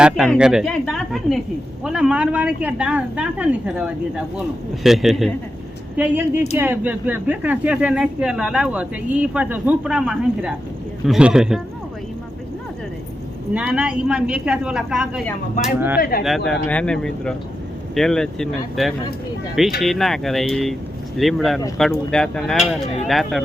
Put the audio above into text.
દાંતણ કરે. ક્યાંય દાંત જ નથી. ઓલા મારવાડે ક્યાં દાંત જ નથી રવા દેતા, બોલો. તે એક દિવસ કે ભેખા શેઠે નાખી કે લાવો, તે ઈ પાછો ઝૂંપડામાં હંગ રાખે. ના ના, એમાં મેખ્યા છે ઓલા કાગળિયામાં બાય હુકાઈ જાય. દાદા ને હે ને મિત્રો, પહેલેથી જ તેને પીસી ના કરે. એ લીમડાનું કડવું દાંતણ આવે ને, એ દાંતણ.